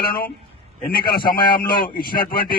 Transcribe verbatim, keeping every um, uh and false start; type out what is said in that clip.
ఎన్నికల సమయంలో ఇచ్చినటువంటి.